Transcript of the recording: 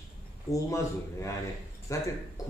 Olmaz öyle yani. Zaten.